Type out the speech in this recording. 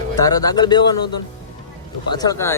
તારે તો આગળ બેવાનું હતું ને, તો પાછળ કાં?